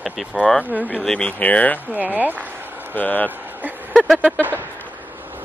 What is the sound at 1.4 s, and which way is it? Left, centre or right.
Speech, left.